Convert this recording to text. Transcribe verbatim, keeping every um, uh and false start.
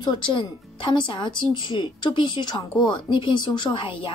作证，他们想要进去，就必须闯过那片凶兽海洋。